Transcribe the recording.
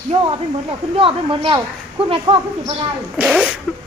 โย่เอาไปหมดแล้วคุณโย่เอาไปหมดแล้ว คุณแม่ข้อคุณสิบ่ได้